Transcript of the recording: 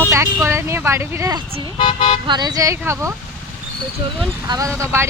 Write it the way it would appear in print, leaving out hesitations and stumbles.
Pack করে নিয়ে বাড়ি ফিরে যাচ্ছি, ঘরে যেই খাবো। তো চলুন আপাতত বাড়ি।